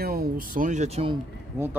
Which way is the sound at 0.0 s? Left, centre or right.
Right.